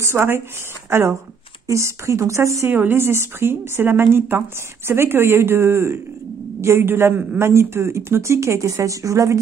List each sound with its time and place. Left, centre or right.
0.0 s speech: right
0.8 s speech: right
1.7 s a woman's voice: right
2.9 s speech: right